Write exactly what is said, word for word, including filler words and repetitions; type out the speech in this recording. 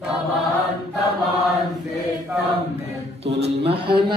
طبعا طبعا تطمن. طول ما إحنا.